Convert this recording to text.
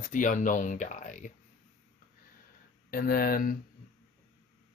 The unknown guy. And then